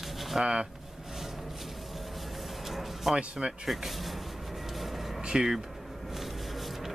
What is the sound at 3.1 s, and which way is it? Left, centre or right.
Speech, right.